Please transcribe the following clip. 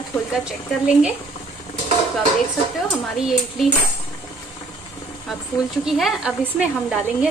खोलकर चेक कर लेंगे। तो आप देख सकते हो हमारी ये इडली है अब फूल चुकी है। अब इसमें हम डालेंगे।